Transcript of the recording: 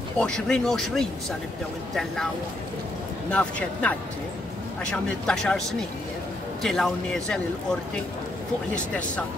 20 20 sa nibdew intellgħuhom. Naf x'qed ngħid jien, għax għamilt 10 snin jien tiela' u nieżel il-qorti fuq l-istess.